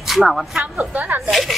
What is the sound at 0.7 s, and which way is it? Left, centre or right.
Speech, right.